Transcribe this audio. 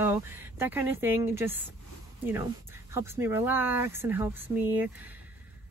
That kind of thing just, you know, helps me relax and helps me